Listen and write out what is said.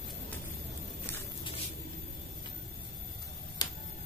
(no speech)